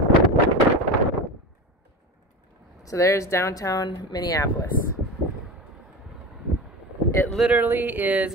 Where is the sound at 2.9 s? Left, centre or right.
Left.